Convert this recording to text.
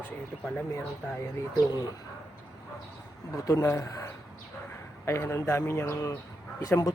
Ito pala, meron tayo rito buto na, ayan, ang dami niyang isang buto.